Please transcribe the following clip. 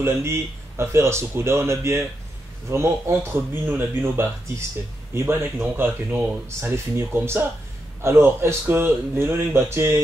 Olandi affaire ya Socoda wana bien, vraiment entre bino na bino baartiste, eyebanaki Nango kaka ke non, ça allait finir comme ça. Alors est ce que lelo ndenge batie?